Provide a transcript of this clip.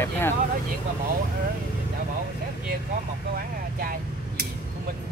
Đẹp ha. Có đối diện và bộ chợ bộ xếp kia có một cái quán chay gì Thu Minh.